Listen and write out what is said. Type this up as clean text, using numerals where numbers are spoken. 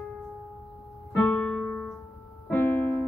(no speech)